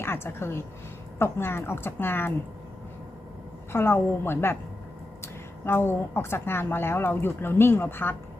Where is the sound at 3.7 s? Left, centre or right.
Left.